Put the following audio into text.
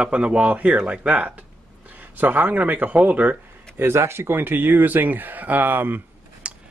Up on the wall here like that. So how I'm going to make a holder is actually going to using